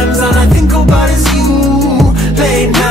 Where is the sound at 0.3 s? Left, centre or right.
Centre.